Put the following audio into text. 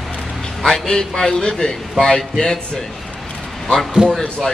I made my living by dancing on corners like